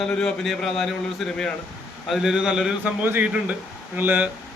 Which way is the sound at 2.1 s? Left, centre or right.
Centre.